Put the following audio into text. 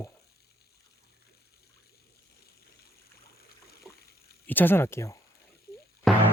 2차선 할게요.